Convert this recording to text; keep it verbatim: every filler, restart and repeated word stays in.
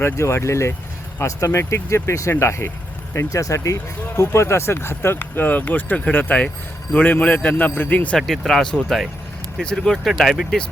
राज्य वाढलेले आहे. अस्थमॅटिक जे पेशंट आहे त्यांच्यासाठी खूपच असं घातक अ, गोष्ट घडत आहे. धुळेमुळे त्यांना ब्रिदिंगसाठी त्रास होत आहे. तिसरी गोष्ट, डायबिटीस.